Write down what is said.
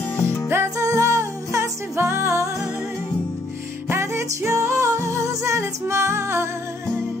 There's a love that's divine, and it's yours and it's mine.